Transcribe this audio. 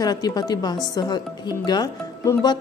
Tiba-tiba sehingga membuat